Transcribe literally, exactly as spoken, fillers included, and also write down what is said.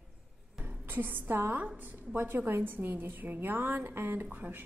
To start, what you're going to need is your yarn and crochet.